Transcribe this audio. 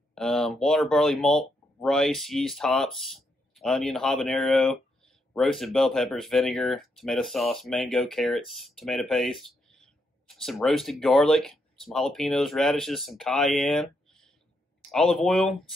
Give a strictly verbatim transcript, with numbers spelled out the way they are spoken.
Um, water, barley, malt, rice, yeast, hops, onion, habanero, roasted bell peppers, vinegar, tomato sauce, mango, carrots, tomato paste, some roasted garlic, some jalapenos, radishes, some cayenne, olive oil,